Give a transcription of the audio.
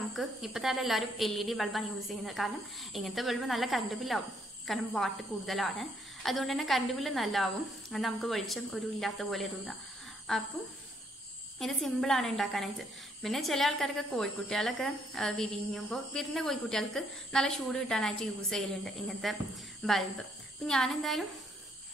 നമുക്ക് ഇപ്പോഴത്തെ എല്ലാവരും LED ബൾബാണ് യൂസ് ചെയ്യുന്നത്. കാരണം ഇങ്ങനത്തെ ബൾബ് നല്ല കറണ്ട് ബില്ലാവും, കാരണം വാട്ട് കൂടുതലാണ്. അതുകൊണ്ട് തന്നെ കറണ്ട് ബില്ല് നല്ലാവും, അത് നമുക്ക് വെളിച്ചം ഒരു ഇല്ലാത്ത പോലെ തോന്നുക. അപ്പം ഇത് സിമ്പിളാണ് ഉണ്ടാക്കാനായിട്ട്. പിന്നെ ചില ആൾക്കാരൊക്കെ കോഴിക്കുട്ടികളൊക്കെ വിരിഞ്ഞുമ്പോൾ വിരിഞ്ഞ കോഴിക്കുട്ടികൾക്ക് നല്ല ചൂട് കിട്ടാനായിട്ട് യൂസ് ചെയ്യലുണ്ട് ഇങ്ങനത്തെ ബൾബ്. അപ്പം ഞാനെന്തായാലും